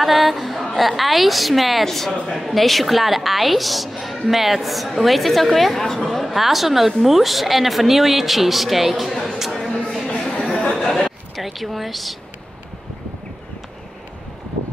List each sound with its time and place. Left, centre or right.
0.0 s a woman's voice: centre
10.5 s chatter: centre
11.1 s speech: centre